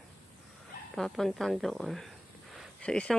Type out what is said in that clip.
Papuntang doon. So, isang